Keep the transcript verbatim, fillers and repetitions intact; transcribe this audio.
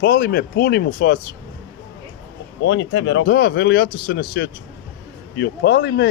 Opali me, punim u facu. On je tebe rokao? Da, veli, ja te se ne sjećam. I opali me.